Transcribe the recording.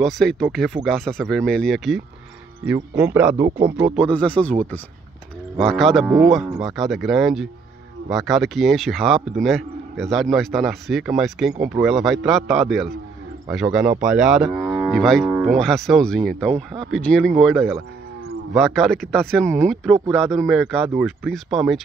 Aceitou que refugasse essa vermelhinha aqui e o comprador comprou todas essas outras. Vacada boa, vacada grande, vacada que enche rápido, né? Apesar de nós estar na seca, mas quem comprou ela vai tratar delas. Vai jogar numa palhada e vai pôr uma raçãozinha. Então, rapidinho ele engorda ela. Vacada que está sendo muito procurada no mercado hoje, principalmente.